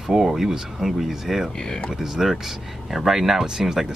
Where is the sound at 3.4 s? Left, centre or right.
Centre.